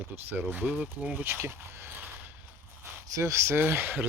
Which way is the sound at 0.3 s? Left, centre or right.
Right.